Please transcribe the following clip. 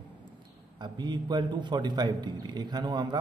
R B equal to 45 degree, এখানেও আমরা।